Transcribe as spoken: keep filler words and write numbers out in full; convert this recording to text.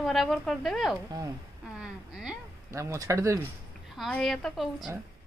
ବରାବର କରିଦେବେ ଆଉ। ହଁ। ନା, ମୁଁ ଛାଡ଼ିଦେବି। ହଁ, ଏଇଆ ତ କହୁଛି।